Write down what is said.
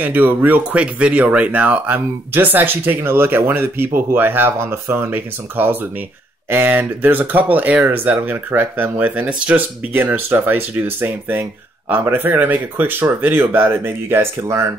Gonna do a real quick video right now. I'm just actually taking a look at one of the people who I have on the phone making some calls with me, and there's a couple errors that I'm going to correct them with, and it's just beginner stuff. I used to do the same thing, but I figured I'd make a quick short video about it. Maybe you guys could learn.